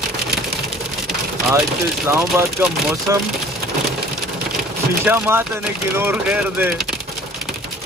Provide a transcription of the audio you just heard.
आज तो इस्लामाबाद का मौसम शीशा मात ने किनोर खैर दे।